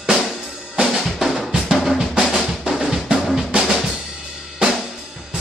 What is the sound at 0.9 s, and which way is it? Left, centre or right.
Drum, centre.